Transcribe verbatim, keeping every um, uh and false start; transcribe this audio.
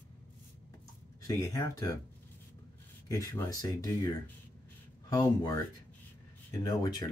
So you have to, I guess you might say, do your homework and know what you're